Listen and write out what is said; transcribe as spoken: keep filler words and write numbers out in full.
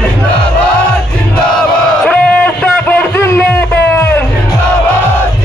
सुरेश ठाकुर जिंदाबाद।